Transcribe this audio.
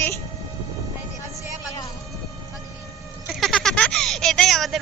এটাই আমাদের।